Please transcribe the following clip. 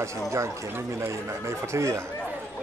Shinjanke mimi naifuatilia.